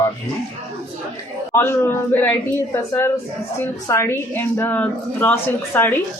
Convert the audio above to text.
All variety tussar silk sari and raw silk sari.